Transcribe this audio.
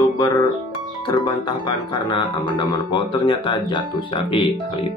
Terbantahkan karena Amanda Manopo ternyata jatuh sakit. Hal itu.